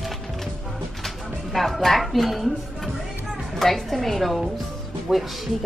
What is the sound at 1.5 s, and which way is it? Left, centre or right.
Speech, centre.